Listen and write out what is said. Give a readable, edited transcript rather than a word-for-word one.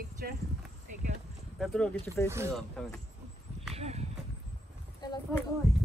Picture. Thank you. Pedro, get your face in. I'm coming. Oh boy.